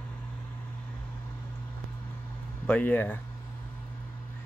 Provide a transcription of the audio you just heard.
But yeah.